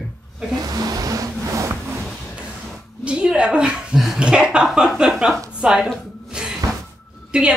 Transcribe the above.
Okay. Do you ever get up on the wrong side of... Do you